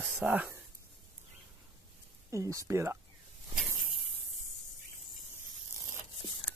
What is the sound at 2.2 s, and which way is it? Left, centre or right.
Speech, centre.